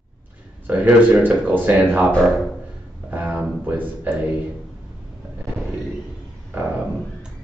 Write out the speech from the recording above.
So here's your typical sandhopper with a